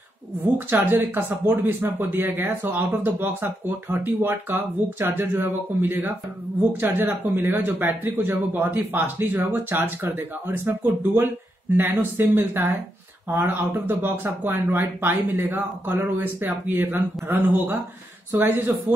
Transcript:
VOOC charger का support भी इसमें आपको दिया गया है। So out of the box आपको 30 वाट का वूक चार्जर जो है वो आपको मिलेगा। वूक चार्जर आपको मिलेगा जो बैटरी को जो है वो बहुत ही फास्टली जो है वो चार्ज कर देगा। और इसमें आपको dual nano SIM मिलता है और out of the box आपको एंड्रॉइड पाई मिलेगा, कलर ओएस पे आपकी ये रन होगा। सो गाइस ये जो